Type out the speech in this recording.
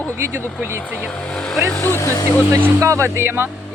Відділу поліції в присутності Осадчука Вадима.